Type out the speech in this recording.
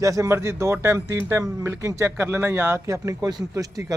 जैसे मर्जी 2 time 3 time milking check कर लेना, यहाँ आके अपनी कोई संतुष्टि कर।